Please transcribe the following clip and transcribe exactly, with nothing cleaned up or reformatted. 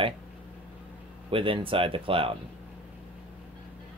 With Inside the Cloud.